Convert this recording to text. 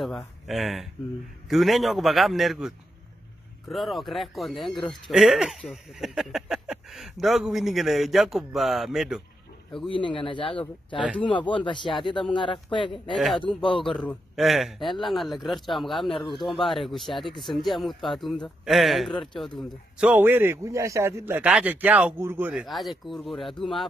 Ba. Kiune nyo kuba Kapnergut. Kroro krek konde krorcho. Ndo kuwini ngene Jacob ba Medo. Akuine ngana Jacob. Cha tuma bon ba shati tam ngarak peke. Ne cha tum ba korun. En lang ala krorcho am Kapnergut tom bare ku shati kisimche amut pa tumdo. En krorcho tumdo. So were kunya shati la kache kyao kur kore. Kache kur kore atuma.